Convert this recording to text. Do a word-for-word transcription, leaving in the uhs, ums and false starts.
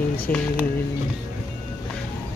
Sale.